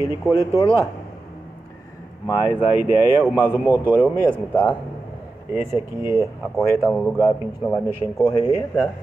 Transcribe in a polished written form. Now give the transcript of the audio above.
Aquele coletor lá. Mas a ideia, mas o motor é o mesmo, tá? Esse aqui, a correia tá no lugar, porque a gente não vai mexer em correia, tá?